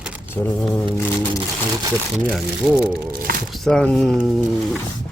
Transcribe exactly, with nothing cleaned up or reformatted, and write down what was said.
저는 중국 제품이 아니고 국산.